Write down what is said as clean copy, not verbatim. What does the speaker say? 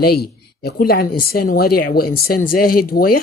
عليه. يقول عن إنسان ورع وإنسان زاهد هو.